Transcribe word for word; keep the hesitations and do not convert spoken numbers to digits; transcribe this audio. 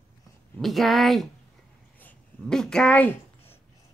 Big guy. Big guy.